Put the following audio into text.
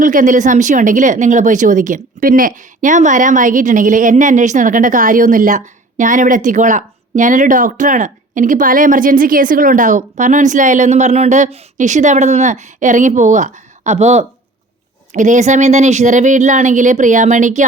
നിങ്ങൾക്ക് എന്തെങ്കിലും സംശയം ഉണ്ടെങ്കിൽ നിങ്ങൾ പോയി ചോദിക്കും. പിന്നെ ഞാൻ വരാൻ വൈകിട്ടുണ്ടെങ്കിൽ എന്നെ അന്വേഷിച്ച് നടക്കേണ്ട കാര്യമൊന്നുമില്ല. ഞാനിവിടെ എത്തിക്കോളാം. ഞാനൊരു ഡോക്ടറാണ്, എനിക്ക് പല എമർജൻസി കേസുകളുണ്ടാകും. പറഞ്ഞു മനസ്സിലായല്ലോ എന്നും പറഞ്ഞുകൊണ്ട് ഇഷിത അവിടെ നിന്ന് ഇറങ്ങി പോവുക. അപ്പോൾ ഇതേ സമയം തന്നെ ഇഷിതയുടെ വീട്ടിലാണെങ്കിൽ പ്രിയാമണിക്ക്.